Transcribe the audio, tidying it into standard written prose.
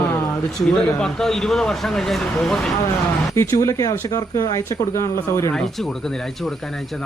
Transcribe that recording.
ഇതൊരു 10-20 വർഷം കഴിഞ്ഞാൽ ഇത് പോകത്തില്ല. ഈ ചൂലൊക്കെ ആവശ്യക്കാർക്ക് അയച്ചു കൊടുക്കാനുള്ള സൗകര്യം? അയച്ചു കൊടുക്കുന്നില്ല. അയച്ചു കൊടുക്കാൻ അയച്ചാൽ.